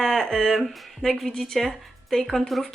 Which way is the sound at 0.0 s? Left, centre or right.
Centre.